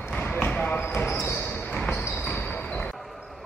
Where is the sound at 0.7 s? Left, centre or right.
Left.